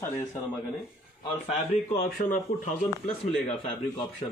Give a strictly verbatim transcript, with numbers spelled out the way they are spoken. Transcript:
सारे सर हमारे और फैब्रिक का ऑप्शन आपको थाउजेंड प्लस मिलेगा फैब्रिक ऑप्शन।